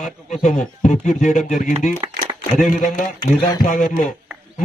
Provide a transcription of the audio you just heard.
కోసము ప్రొక్యూర్ చేయడం జరిగింది. అదేవిధంగా నిజాం సాగర్ లో